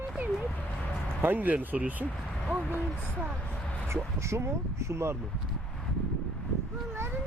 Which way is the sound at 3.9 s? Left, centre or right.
Right.